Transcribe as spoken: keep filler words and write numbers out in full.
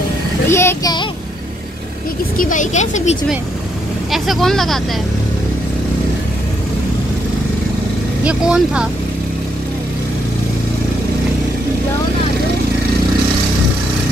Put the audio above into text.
ये क्या है? ये किसकी बाइक है ऐसे बीच में? ऐसा कौन लगाता है? ये कौन था? जाओ ना, जाओ।